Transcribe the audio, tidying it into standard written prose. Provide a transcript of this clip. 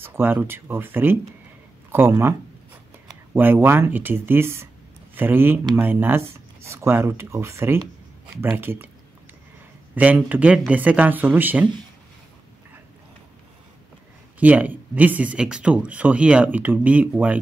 Square root of 3, comma y1, it is this 3 minus square root of 3 bracket. Then to get the second solution, here this is x2, so here it will be y.